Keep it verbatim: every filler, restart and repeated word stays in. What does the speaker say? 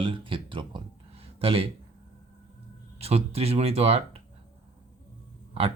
ক্ষেত্রফল। তাহলে ছত্রিশ গুণিত আট, আট।